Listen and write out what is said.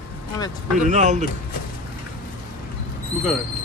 Evet. Ürünü aldık. Bu kadar.